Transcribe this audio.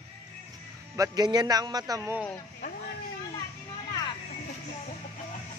Ba't ganyan na ang mata mo?